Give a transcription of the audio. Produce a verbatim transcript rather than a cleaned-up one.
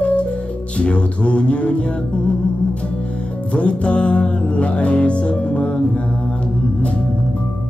Chiều thu như nhắc với ta lại giấc mơ ngàn.